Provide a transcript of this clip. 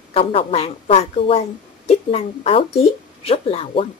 Cộng đồng mạng và cơ quan chức năng báo chí rất là quan.